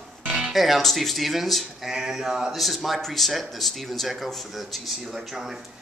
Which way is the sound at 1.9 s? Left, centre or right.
Centre.